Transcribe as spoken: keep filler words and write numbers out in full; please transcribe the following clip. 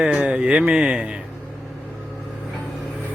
ఏమి.